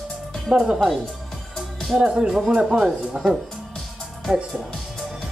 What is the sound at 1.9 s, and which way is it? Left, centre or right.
Speech, centre.